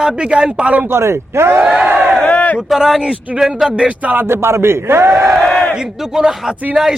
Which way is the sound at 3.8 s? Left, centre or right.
Right.